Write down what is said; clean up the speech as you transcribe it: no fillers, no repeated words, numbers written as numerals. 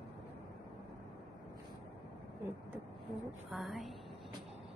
Ito po ay